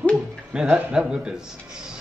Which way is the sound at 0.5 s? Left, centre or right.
Centre.